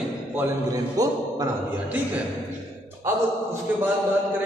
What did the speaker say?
Pollen grain को बना दिया, ठीक है। अब उसके बाद बात करें।